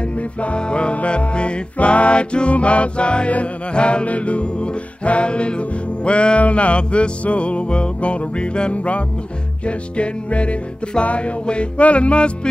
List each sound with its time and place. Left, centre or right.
0.4 s music: left